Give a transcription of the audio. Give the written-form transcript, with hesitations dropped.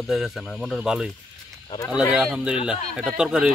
গেছে না, মোটামুটি ভালোই। আল্লাহ আলহামদুলিল্লাহ। এটা তরকারি।